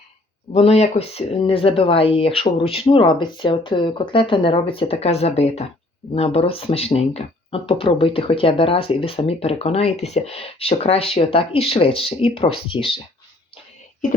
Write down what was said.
Воно якось не забиває, якщо вручну робиться, от котлета не робиться така забита, наоборот, смачненька. От попробуйте хоча б раз, і ви самі переконаєтеся, що краще отак і швидше, і простіше. І